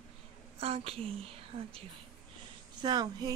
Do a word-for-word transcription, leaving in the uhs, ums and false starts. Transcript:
Okay, I'll do it. So, here.